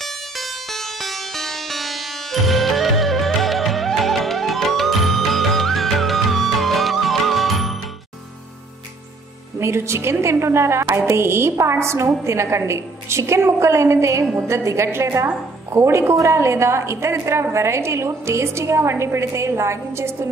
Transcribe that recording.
మీరు చికెన్ తింటున్నారా? అయితే ఈ పార్ట్స్ ను తినకండి. చికెన్ ముక్కలేనిదే ముద్ద దిగట్లేదా? కోడి కూర లేదా ఇతరితర వెరైటీలు టేస్టీగా వండి పెడితే లాగించేస్తున్న.